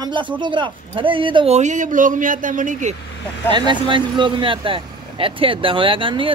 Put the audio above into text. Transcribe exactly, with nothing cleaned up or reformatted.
Photograph. अरे ये तो वही है जो ब्लॉग में आता है, मनी के M S wines blog में आता है। इत्थे इदा होया करनी।